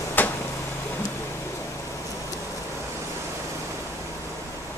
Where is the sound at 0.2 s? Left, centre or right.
Left.